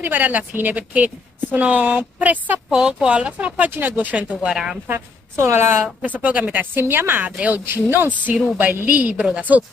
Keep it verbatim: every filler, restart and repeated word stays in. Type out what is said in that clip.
Arrivare alla fine perché sono pressappoco alla, sono a pagina duecentoquaranta, sono alla, pressappoco a metà. Se mia madre oggi non si ruba il libro da sotto